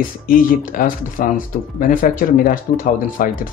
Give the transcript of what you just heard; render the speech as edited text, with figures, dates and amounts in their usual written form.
Egypt asked France to manufacture Mirage 2000 fighters.